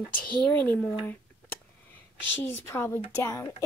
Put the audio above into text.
Here anymore. She's probably down.